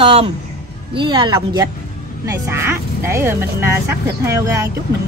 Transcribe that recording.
Tôm với lòng vịt này xả để rồi mình sắc thịt heo ra chút mình.